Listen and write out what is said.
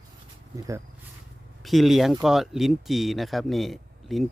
นี่ครับ พี่เลี้ยงก็ลิ้นจี่นะครับ นี่ลิ้น